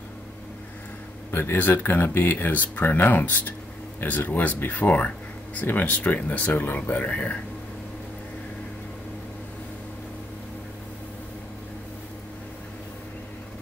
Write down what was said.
But is it going to be as pronounced as it was before? Let's see if I can straighten this out a little better here.